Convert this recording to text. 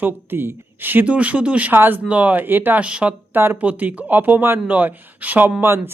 শক্তি। সিঁদুর শুধু সাজ নয়, এটা সত্তার প্রতীক, অপমান নয়, সম্মান।